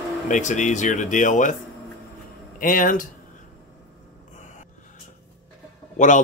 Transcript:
Makes it easier to deal with. And what I'll